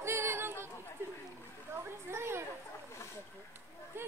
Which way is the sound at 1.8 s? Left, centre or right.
Right.